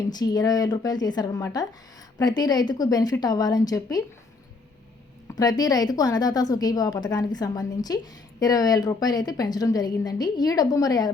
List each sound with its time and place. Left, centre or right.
0.1 s a woman's voice: centre
5.3 s a woman's voice: centre